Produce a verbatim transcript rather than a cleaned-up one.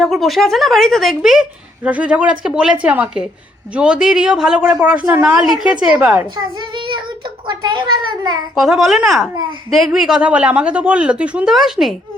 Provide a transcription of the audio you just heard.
ঠাকুর বসে আছে না বাড়িতে, দেখবি সরস্বতী ঠাকুর আজকে বলেছে আমাকে, যদি রিও ভালো করে পড়াশোনা না লিখেছে এবার। সরস্বতী ঠাকুর তো কথাই বলো না। কথা বলে না, দেখবি কথা বলে, আমাকে তো বললো, তুই শুনতে পাসনি?